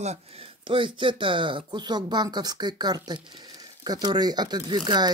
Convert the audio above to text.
То есть это кусок банковской карты, который отодвигает.